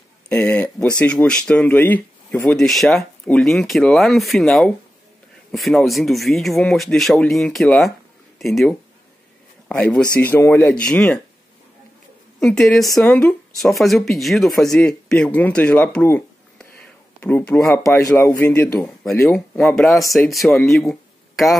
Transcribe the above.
Vocês gostando aí, eu vou deixar o link lá no final, no finalzinho do vídeo, vou deixar o link lá, entendeu? Aí vocês dão uma olhadinha. Interessando, só fazer o pedido, ou fazer perguntas lá pro rapaz lá, o vendedor. Valeu? Um abraço aí do seu amigo Carlos.